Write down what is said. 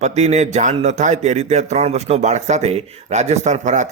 પતિને જાણ ન થાય તે રીતે 3 વર્ષનો બાળક સાથે રાજસ્થાન ફરાર.